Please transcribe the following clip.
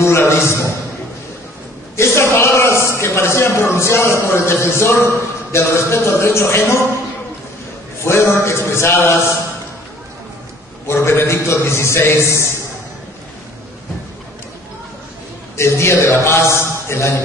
Pluralismo. Estas palabras que parecían pronunciadas por el defensor del respeto al derecho ajeno fueron expresadas por Benedicto XVI el Día de la Paz el año